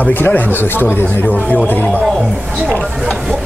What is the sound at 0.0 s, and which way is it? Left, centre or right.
Speech, left.